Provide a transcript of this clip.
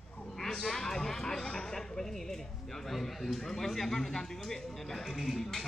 ยกขา ยกขา จัดเข้าไปทางนี้เลยนี่ เดี๋ยว ปล่อยเสียบก่อน อาจารย์ดึงครับพี่ อาจารย์ดึง